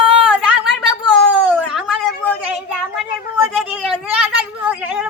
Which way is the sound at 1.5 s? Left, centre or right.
Centre.